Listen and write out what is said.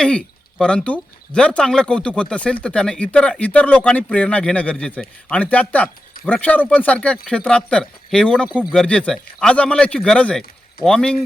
परंतु जर चांगलं कौतुक होत असेल तर त्याने इतर इतर लोकांनी प्रेरणा घेणं गरजेचं आहे आणि त्यात त्यात वृक्षारोपणसारख्या क्षेत्रात तर हे होणं खूप गरजेचं आहे. आज आम्हाला याची गरज आहे. वॉर्मिंग.